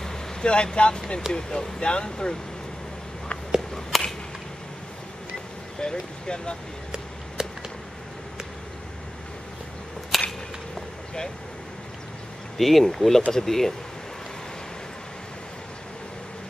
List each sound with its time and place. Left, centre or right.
0.0 s vehicle: centre
0.5 s speech: left
3.9 s whip: centre
5.8 s speech: left
7.4 s a sound: centre
10.1 s whip: centre
12.5 s speech: centre